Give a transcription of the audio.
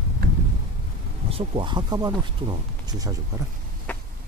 あそこは墓場の人の駐車場かな。